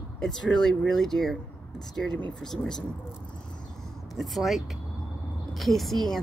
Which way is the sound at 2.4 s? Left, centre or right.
Centre.